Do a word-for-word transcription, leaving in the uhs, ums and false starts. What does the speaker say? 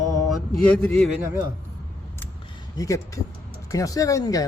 어, 얘들이 왜냐면 이게 그냥 쇠가 있는 게 아니라.